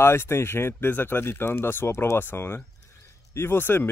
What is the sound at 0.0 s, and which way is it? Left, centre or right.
Speech, left.